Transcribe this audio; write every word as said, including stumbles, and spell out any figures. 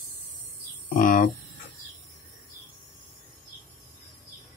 Up.